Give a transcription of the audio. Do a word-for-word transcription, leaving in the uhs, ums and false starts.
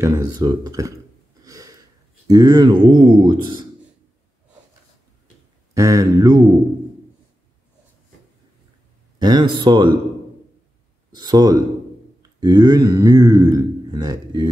كنهزو الدقيق. Une route, un loup, un sol, sol, une mule. هنا.